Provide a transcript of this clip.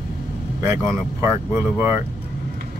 Back on the Park Boulevard.